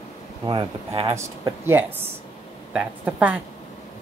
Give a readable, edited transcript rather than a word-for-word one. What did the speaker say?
One of the past, but yes, that's the fact.